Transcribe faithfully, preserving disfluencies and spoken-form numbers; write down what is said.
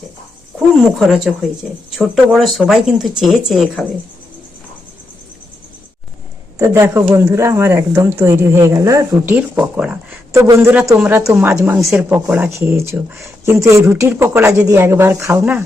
খুব মুখরোচক হয়েছে, ছোট্ট বড় সবাই কিন্তু চেয়ে চেয়ে খাবে। তো দেখো বন্ধুরা, আমার একদম তৈরি হয়ে গেল রুটির পকোড়া। তো বন্ধুরা, তোমরা তো মাছ মাংসের পকোড়া খেয়েছো, কিন্তু এই রুটির পকোড়া যদি একবার খাও না।